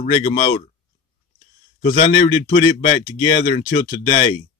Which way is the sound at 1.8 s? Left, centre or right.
Left.